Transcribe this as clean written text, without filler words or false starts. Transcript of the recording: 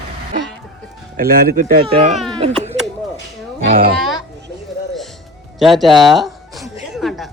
എല്ലാവർക്കും ടാറ്റ. ടാറ്റാ.